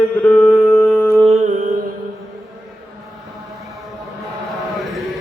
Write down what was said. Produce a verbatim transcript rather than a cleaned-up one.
Waheguru.